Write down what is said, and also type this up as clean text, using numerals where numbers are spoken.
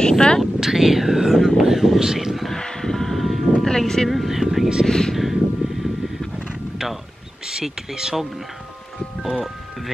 For 300 år siden. Det er lenge siden. Det er lenge siden. Da Sigrid Sogn og